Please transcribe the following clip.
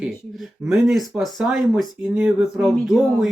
Ми не спасаємось і не виправдовуємо.